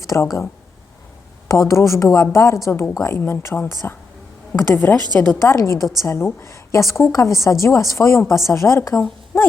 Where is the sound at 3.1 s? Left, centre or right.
Left.